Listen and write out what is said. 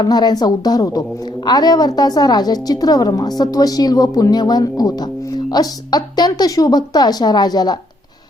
करणाऱ्यांचा उद्धार होतो. आर्यावर्ताचा राजा चित्रवर्मा सत्वशील व पुण्यवान होता. अत्यंत शिवभक्त अशा राजाला.